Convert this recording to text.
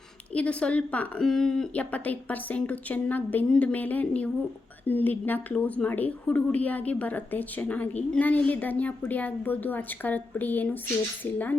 ಇದು ಸ್ವಲ್ಪ 75% ಚೆನ್ನಾಗಿ ಬೆಂದ ಮೇಲೆ ನೀವು ಲಿಡ್ನ ಕ್ಲೋಸ್ ಮಾಡಿ, ಹುಡಿ ಹುಡಿಯಾಗಿ ಬರುತ್ತೆ ಚೆನ್ನಾಗಿ. ನಾನಿಲ್ಲಿ ಧನಿಯಾ ಪುಡಿ ಆಗ್ಬೋದು, ಅಚ್ಕಾರದ ಪುಡಿ ಏನೂ ಸೇರಿಸಿಲ್ಲ.